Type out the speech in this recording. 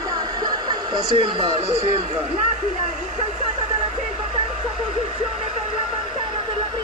La selva, la selva. L'aquila incalzata dalla selva, terza posizione per la Pantera per la prima.